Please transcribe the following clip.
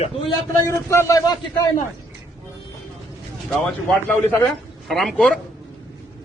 तू एकला विरोध चाललाय, बाकी काय नाही. गावाची वाट लावली सगळ्या हरामखोर.